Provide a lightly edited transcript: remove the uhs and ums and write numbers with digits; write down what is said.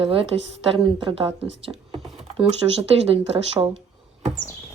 Дивитись термін придатності, тому що вже тиждень пройшов.